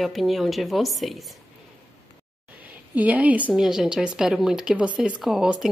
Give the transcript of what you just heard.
A opinião de vocês. E é isso, minha gente. Eu espero muito que vocês gostem.